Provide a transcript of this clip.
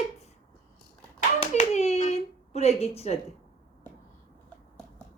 Aferin. Buraya geçir hadi.